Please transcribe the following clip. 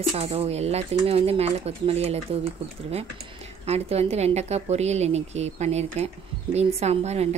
சாதம் எல்லாத்துக்குமே வந்து மேலே கொத்தமல்லி இலை தூவி கொடுத்துருவேன். அடுத்து வந்து வெண்டைக்காய் பொரியல் இன்றைக்கி பண்ணியிருக்கேன். பீன்ஸ் சாம்பார், வெண்டைக்காய்.